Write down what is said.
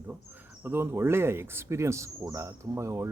ಅದು ಒಂದು ಒಳ್ಳೆಯ ಎಕ್ಸ್ಪೀರಿಯನ್ಸ್ ಕೂಡ, ತುಂಬ.